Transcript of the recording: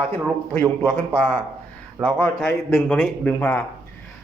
ที่เราลุกพยุงตัวขึ้นมา เราก็ใช้ดึงตัวนี้ดึงมา